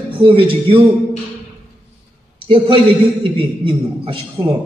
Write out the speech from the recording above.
Khuvechekeu, ye khoivekeu ipi ninguno ashikhulo.